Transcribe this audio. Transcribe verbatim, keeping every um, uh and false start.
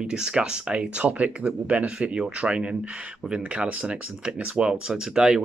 Discuss a topic that will benefit your training within the calisthenics and fitness world. So today